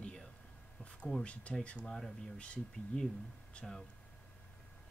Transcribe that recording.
Of course, it takes a lot of your CPU, so.